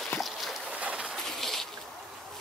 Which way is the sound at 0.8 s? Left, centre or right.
Right.